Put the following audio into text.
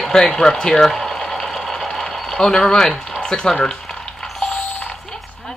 Bankrupt here. Oh, never mind. 600.